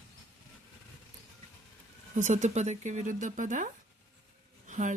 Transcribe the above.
ಹೊಸತು ಪದಕ್ಕೆ ವಿರುದ್ಧ ಪದ.